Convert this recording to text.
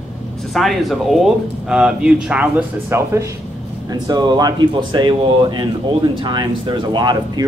Societies of old viewed childless as selfish. And so a lot of people say, well, in olden times, there was a lot of